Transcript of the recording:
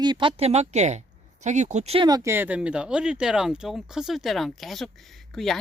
자기 밭에 맞게, 자기 고추에 맞게 해야 됩니다. 어릴 때랑 조금 컸을 때랑 계속 그.